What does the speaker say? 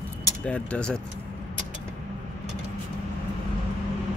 That does it.